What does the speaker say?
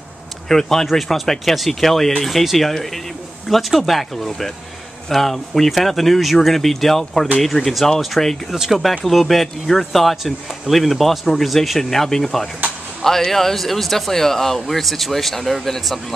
Here with Padres prospect Casey Kelly. And Casey, let's go back a little bit. When you found out the news you were going to be dealt part of the Adrian Gonzalez trade, let's go back a little bit. Your thoughts in leaving the Boston organization and now being a Padre. Yeah, it was definitely a weird situation. I've never been in something